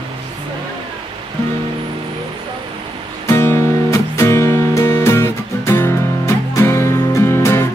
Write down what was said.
(no speech)